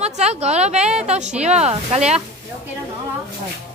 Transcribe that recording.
Mất giáo cỡ đó bé tao xíu à, cả liền.